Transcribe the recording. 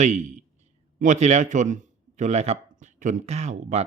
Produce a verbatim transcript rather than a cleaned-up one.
สี่ งวดที่แล้วชนชนอะไรครับ ชน เก้า มา